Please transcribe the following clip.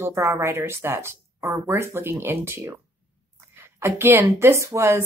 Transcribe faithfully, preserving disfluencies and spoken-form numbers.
Middlebrow writers that are worth looking into. Again, this was